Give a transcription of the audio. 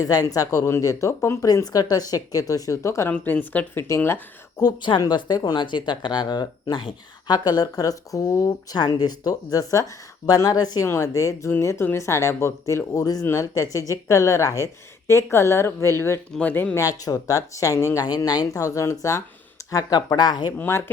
डिझाईनचा करून देतो, पण प्रिन्स कटच शक्यतो शिवतो, कारण प्रिन्स कट फिटिंगला खूप छान बसते, कोणाची तक्रार नाही. हा कलर खरंच खूप छान दिसतो. जसं बनारसीमध्ये जुने तुम्ही साड्या बघतील ओरिजिनल, त्याचे जे कलर आहेत ते कलर वेल्वेटमध्ये मॅच होतात. शायनिंग आहे. 9000चा हा कपडा आहे. मार्केट.